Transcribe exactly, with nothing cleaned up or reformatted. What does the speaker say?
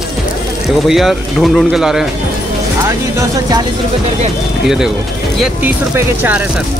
देखो भैया ढूंढ ढूंढ के ला रहे हैं। हाँ जी, दो सौ चालीस रुपये दर्जन। ये देखो, ये तीस रुपए के चार है सर।